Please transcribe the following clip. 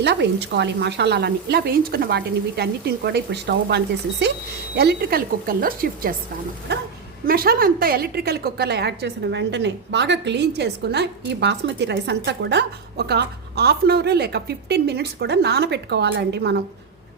ఇలా వేయించుకోవాలి మసాలాలని. ఇలా వేయించుకున్న వాటిని వీటన్నిటిని కూడా ఇప్పుడు స్టవ్ బంద్ చేసేసి ఎలక్ట్రికల్ కుక్కర్లో షిఫ్ట్ చేస్తాను. మసాలా అంతా ఎలక్ట్రికల్ కుక్కర్లో యాడ్ చేసిన వెంటనే బాగా క్లీన్ చేసుకున్న ఈ బాస్మతి రైస్ అంతా కూడా ఒక half an hour లేక 15 మినిట్స్ కూడా నానబెట్టుకోవాలండి మనం.